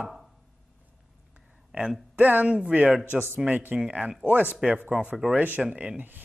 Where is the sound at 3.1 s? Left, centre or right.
Right.